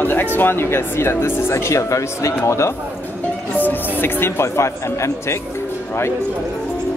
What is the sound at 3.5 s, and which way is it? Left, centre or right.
Speech, left.